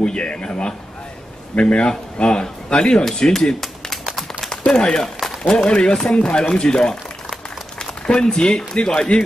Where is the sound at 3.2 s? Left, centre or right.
Centre.